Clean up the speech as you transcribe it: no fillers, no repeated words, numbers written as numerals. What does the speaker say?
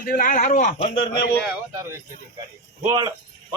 15 90, 16.